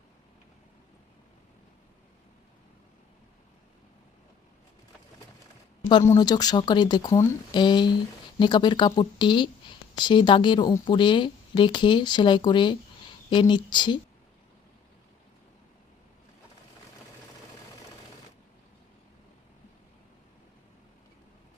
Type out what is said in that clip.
এবার মনোযোগ সহকারে দেখুন, এই নেকাবের কাপড়টি সেই দাগের উপরে রেখে সেলাই করে নিচ্ছি।